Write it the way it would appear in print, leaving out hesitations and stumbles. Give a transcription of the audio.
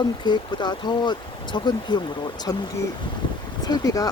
계획보다 더 적은 비용으로 전기 설비가